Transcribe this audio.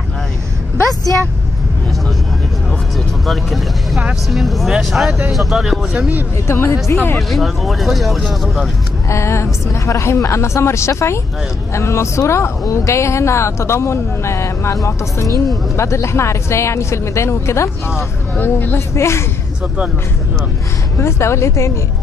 أيوه. بس يعني. ماشي طيب أختي اتفضلي كده. ما أعرفش مين بالظبط. ماشي اتفضلي قولي. سمير. طب ما تديها يا بنتي. طيب قولي قولي اتفضلي. بسم الله الرحمن الرحيم. أنا سمر الشافعي. أيوه. من المنصورة، وجاية هنا تضامن مع المعتصمين بعد اللي إحنا عرفناه يعني في الميدان وكده. وبس يعني. اتفضلي. بس أقول إيه تاني؟